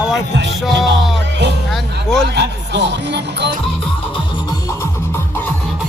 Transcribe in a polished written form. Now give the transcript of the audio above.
Powerful shot and goal.